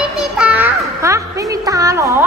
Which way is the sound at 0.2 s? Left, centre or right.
Centre.